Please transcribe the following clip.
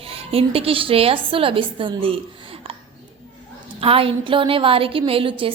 ఇంటికి శ్రేయస్సు లభిస్తుంది. ఆ ఇంట్లోనే వారికి మేలు చేస్తుంది.